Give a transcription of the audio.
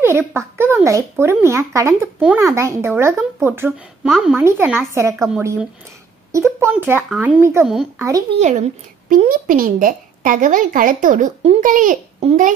பல்வேறு பக்குவங்களை பொறுமையாக கடந்து போனாதான் இந்த உலகம் போற்றும் மா மனிதனா சிறக்க முடியும். இது போன்ற ஆன்மீகமும் அறிவியலும் பின்னி பிணைந்த தகவல் களத்தோடு உங்களை.